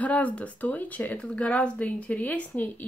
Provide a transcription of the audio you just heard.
Гораздо стояче, этот гораздо интересней.